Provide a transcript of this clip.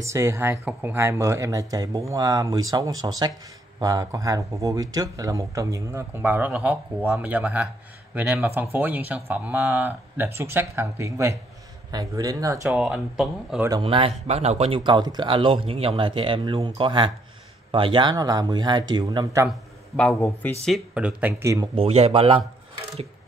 C2002M, em này chạy 4 16 con sò sắt và có hai đồng hồ vô phía trước. Đây là một trong những con bao rất là hot của Yamaha. Về em mà phân phối những sản phẩm đẹp xuất sắc hàng tuyển về này, gửi đến cho anh Tuấn ở Đồng Nai. Bác nào có nhu cầu thì cứ alo, những dòng này thì em luôn có hàng và giá nó là 12 triệu 500 bao gồm phí ship và được tặng kèm một bộ dây ba lăng.